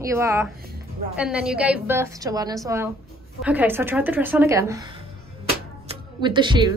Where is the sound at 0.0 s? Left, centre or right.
Centre.